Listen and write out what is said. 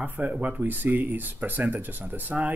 What we see is percentages on the side.